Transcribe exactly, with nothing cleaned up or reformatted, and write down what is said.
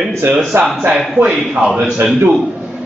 原则上在会考的程度。